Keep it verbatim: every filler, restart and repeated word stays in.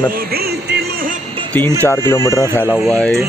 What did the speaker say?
तीन चार किलोमीटर में फैला हुआ है ये।